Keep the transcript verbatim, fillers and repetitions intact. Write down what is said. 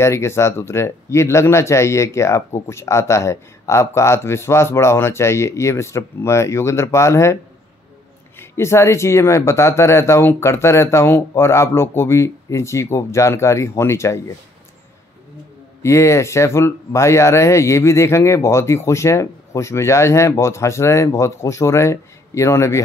तैयारी के साथ उतरे। ये लगना चाहिए कि आपको कुछ आता है, आपका आत्मविश्वास बड़ा होना चाहिए। ये मिस्टर योगेंद्र पाल है। ये सारी चीज़ें मैं बताता रहता हूँ, करता रहता हूँ और आप लोग को भी इन चीज़ को जानकारी होनी चाहिए। ये शैफुल भाई आ रहे हैं, ये भी देखेंगे, बहुत ही खुश हैं, खुश मिजाज हैं, बहुत हंस रहे हैं, बहुत खुश हो रहे हैं। इन्होंने भी।